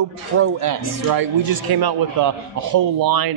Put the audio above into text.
Pro S, right? We just came out with a whole line.